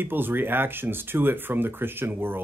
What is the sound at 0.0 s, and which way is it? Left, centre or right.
Speech, right.